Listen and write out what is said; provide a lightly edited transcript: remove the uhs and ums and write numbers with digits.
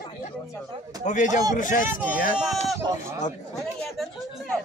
Powiedział Gruszecki, nie?